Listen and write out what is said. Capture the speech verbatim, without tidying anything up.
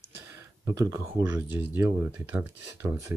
Но только хуже здесь делают, и так ситуация.